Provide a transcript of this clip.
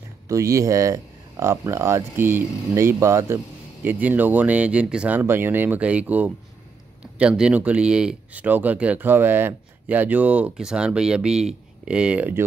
तो ये है अपना आज की नई बात कि जिन लोगों ने, जिन किसान भाइयों ने मकई को चंद दिनों के लिए स्टॉक करके रखा हुआ है, या जो किसान भाई अभी जो।